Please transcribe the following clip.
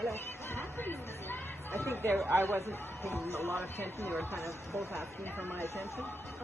I think I wasn't paying a lot of attention. They were kind of both asking for my attention.